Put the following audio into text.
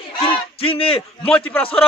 Chini moi Tiprasa rok.